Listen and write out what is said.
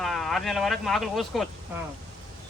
6 నెలల వరకు ఆకులు కోసుకోవచ్చు.